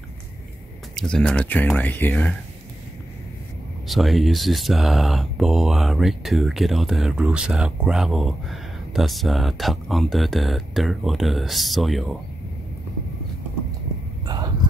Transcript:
There's another drain right here. So I use this ball rake to get all the loose gravel that's tucked under the dirt or the soil.